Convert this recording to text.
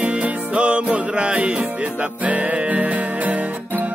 Somos raízes da fé.